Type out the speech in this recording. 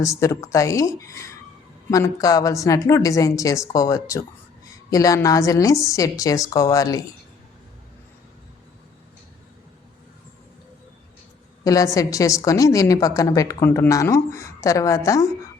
దొరుకుతాయి. మనకు కావలసినట్లు డిజైన్ చేసుకోవచ్చు. ఇలా నాజిల్ని సెట్ చేసుకోవాలి. ఇలా సెట్ చేసుకొని దీన్ని పక్కన పెట్టుకుంటున్నాను. తర్వాత